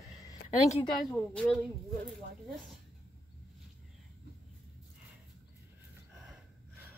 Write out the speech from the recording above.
I think you guys will really, really like this.